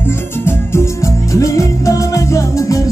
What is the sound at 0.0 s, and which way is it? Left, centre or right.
Music, centre.